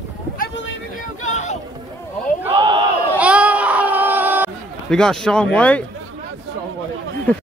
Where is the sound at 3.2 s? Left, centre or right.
Centre.